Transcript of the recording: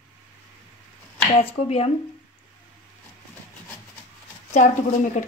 प्याज को भी हम 4 टुकड़ों में कट।